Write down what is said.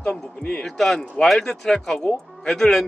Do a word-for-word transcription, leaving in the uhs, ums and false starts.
부분이 일단 Wildtrak하고 Badland.